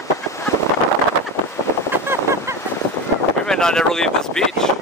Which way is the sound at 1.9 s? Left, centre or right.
Right.